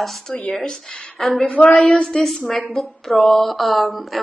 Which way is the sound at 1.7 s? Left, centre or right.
Centre.